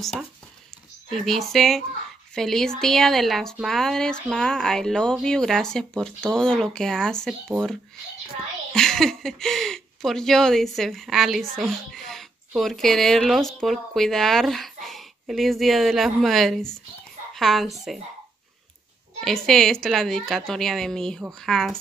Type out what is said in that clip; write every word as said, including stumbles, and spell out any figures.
Y dice: "Feliz Día de las Madres, Ma, I love you. Gracias por todo lo que hace por, por yo", dice Alison, por quererlos, por cuidar. Feliz Día de las Madres. Hansel. Esa es la dedicatoria de mi hijo Hansel.